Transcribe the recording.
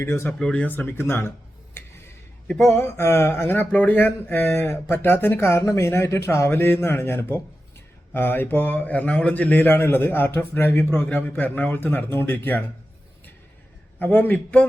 Videos upload ചെയ്യാൻ ശ്രമിക്കുന്നതാണ്. ഇപ്പോൾ അങ്ങനെ അപ്ലോഡ് ചെയ്യാൻ പറ്റാത്തതിന് കാരണം മെയിനായിട്ട് ട്രാവൽ ചെയ്യുന്നതാണ്. ഞാനിപ്പോൾ എറണാകുളം ജില്ലയിലാണ് ഉള്ളത്. Art of driving programme ഇപ്പോൾ എറണാകുളത്ത് നടന്നുകൊണ്ടിരിക്കുകയാണ്. അപ്പം ഇപ്പം